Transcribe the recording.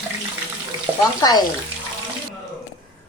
వంకాయలు.